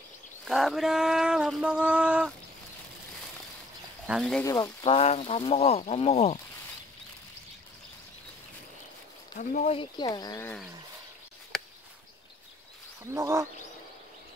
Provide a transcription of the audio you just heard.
까불아, 밥 먹어. 남색이 먹방. 밥 먹어, 밥 먹어. 밥 먹어, 새끼야. 밥 먹어.